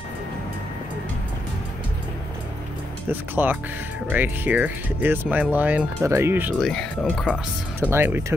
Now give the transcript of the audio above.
This clock right here is my line that I usually don't cross. Tonight we took